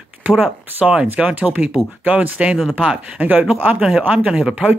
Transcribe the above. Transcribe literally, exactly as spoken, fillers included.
Put up signs, go and tell people, go and stand in the park and go, look, I'm gonna have, I'm gonna have a protest.